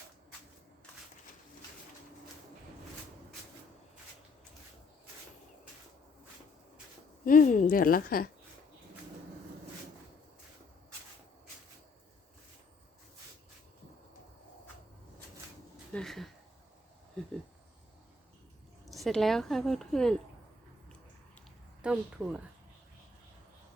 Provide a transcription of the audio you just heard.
เดือดแล้วค่ะ นะคะ เสร็จแล้วค่ะเพื่อนๆ ต้มถั่ว